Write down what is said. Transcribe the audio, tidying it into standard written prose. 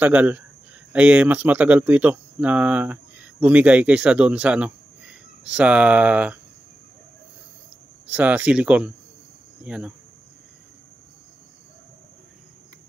Tagal ay mas matagal po ito na bumigay kaysa doon sa ano, sa silicone. Yan o.